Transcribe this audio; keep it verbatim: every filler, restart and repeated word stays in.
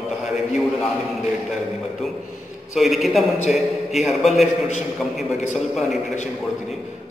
ರಿವ್ಯೂನ ನಾನು ನಿಮ್ಮ ಮುಂದೆ ಇಡ್ತಾ ಇದ್ದೀನಿ ಇವತ್ತು. ಸೊ ಇದಕ್ಕಿಂತ ಮುಂಚೆ ಈ herbal life nutrition company ಬಗ್ಗೆ ಸ್ವಲ್ಪ ನಾನು ಇಂಟ್ರಡಕ್ಷನ್ ಕೊಡ್ತೀನಿ.